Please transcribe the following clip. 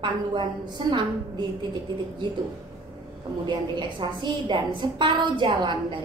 Panduan senam di titik-titik jitu. Kemudian relaksasi dan separuh jalan dari